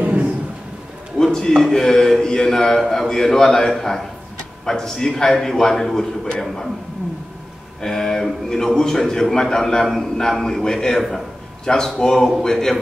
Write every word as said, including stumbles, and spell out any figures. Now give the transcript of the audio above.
Uthi eh, yena akuyena wala ekhaya, but siyikhaya eliyi-one eliwu-Triple M baba. Um nginokusho nje kuma-downline nami, wherever, just go wherever.